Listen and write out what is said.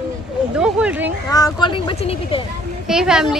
दो cold drink. हाँ, cold drink बच्चे नहीं पीते। Hey family.